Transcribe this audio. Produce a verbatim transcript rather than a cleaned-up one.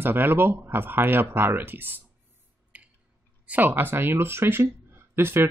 Available have higher priorities. So as an illustration, this figure